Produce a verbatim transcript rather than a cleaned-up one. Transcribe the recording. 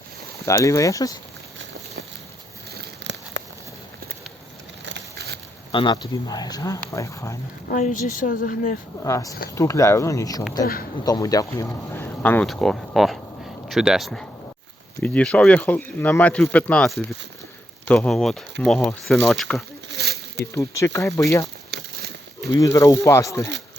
Далі є щось? А на тобі маєш, а? А як файно. А він же все загнив. А, струхляю, ну нічого, та, тому дякую. А ну тако, о, чудесно. Відійшов я хол- на метрів п'ятнадцять від того от мого синочка. І тут чекай, бо я боюсь зараз упасти.